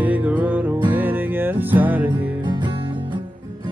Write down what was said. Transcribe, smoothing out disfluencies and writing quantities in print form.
Figure out a way to get us out of here.